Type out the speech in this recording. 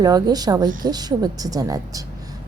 ব্লগে সবাইকে শুভেচ্ছা জানাচ্ছি।